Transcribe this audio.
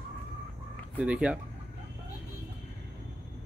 ये देखिए आप।